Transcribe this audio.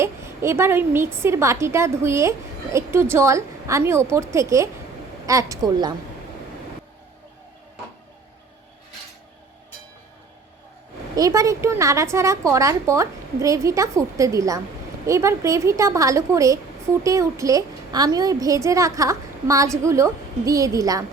এবার ওই মিক্সির বাটিটা ধুয়ে একটু জল আমি ওপর থেকে অ্যাড করলাম। এবার একটু নাড়াচাড়া করার পর গ্রেভিটা ফুটতে দিলাম। এবার গ্রেভিটা ভালো করে ফুটে উঠলে আমি ওই ভেজে রাখা মাছগুলো দিয়ে দিলাম।